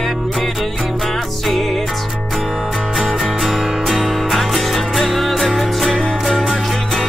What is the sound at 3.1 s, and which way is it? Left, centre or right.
Music, centre.